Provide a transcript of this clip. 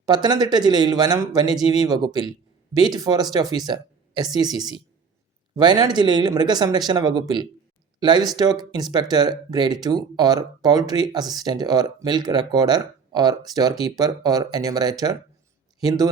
Pathanamthitta ജില്ലയിൽ വനം വന്യജീവി വകുപ്പിൽ Beat Forest Officer SCCC. Wayanad ജില്ലയിൽ മൃഗസംരക്ഷണ വകുപ്പിൽ Livestock Inspector Grade 2 or Poultry Assistant or Milk Recorder or Store Keeper or Enumerator, Hindu.